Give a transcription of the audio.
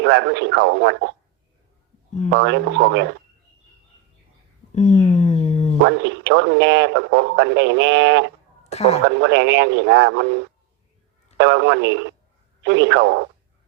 ว่ามันสิเข้างวด พอเลยประกบเลย มันสิชนแน่ประกบกันได้แน่ประกบกันบ่ได้แน่นี่นะมัน แต่ว่างวดนี้คือสิเข้า